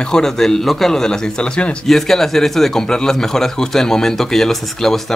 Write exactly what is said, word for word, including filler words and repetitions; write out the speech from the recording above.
Mejoras del local o de las instalaciones. Y es que al hacer esto de comprar las mejoras justo en el momento que ya los esclavos están